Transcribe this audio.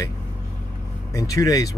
In 2 days,